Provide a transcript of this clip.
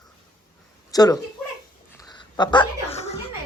चलो पप्पा.